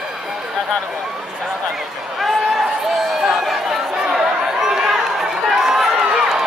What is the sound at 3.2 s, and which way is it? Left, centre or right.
Chatter, centre.